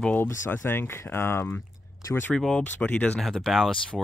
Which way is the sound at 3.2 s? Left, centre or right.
Centre.